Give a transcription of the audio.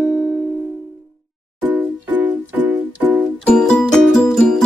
(no speech)